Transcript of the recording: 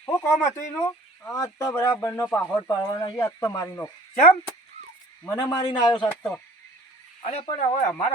શું કામ હતું એનું? આજ તો બરાબર નો પાહોડ પાડવાનો છે, આજ તો મારી નો. કેમ? મને મારીને આવ્યો છે આજ તો. અરે પણ હવે અમારા.